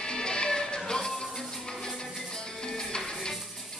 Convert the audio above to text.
Todo lo que sube tiene que caer.